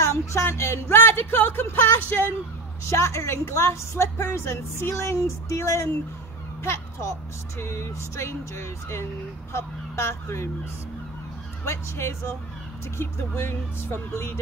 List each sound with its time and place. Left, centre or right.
0.0 s speech: left
2.9 s a woman's voice: left
6.6 s a sound: left
7.5 s a woman's voice: left
11.6 s a woman's voice: left
12.9 s a woman's voice: left